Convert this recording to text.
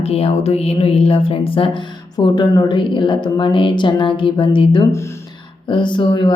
ಯಾವುದು ಏನೂ ಇಲ್ಲ ಫ್ರೆಂಡ್ಸ. ಫೋಟೋ ನೋಡ್ರಿ, ಎಲ್ಲ ತುಂಬಾ ಚೆನ್ನಾಗಿ ಬಂದಿದ್ದು. ಸೊ.